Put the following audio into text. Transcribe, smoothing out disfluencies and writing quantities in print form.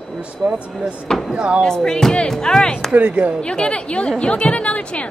Responsiveness. Oh, It's pretty good. All right. It's pretty good. You'll get it. You'll get another chance.